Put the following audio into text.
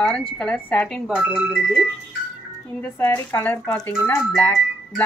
Orange colour சாட்டின் border வந்துருது. இந்த sari colour பார்த்தீங்கன்னா பிளாக்.